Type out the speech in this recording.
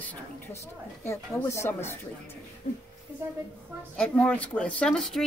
Street. What was Summer Street? At Morris Square. Summer Street.